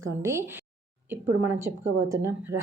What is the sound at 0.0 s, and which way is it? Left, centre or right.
Speech, centre.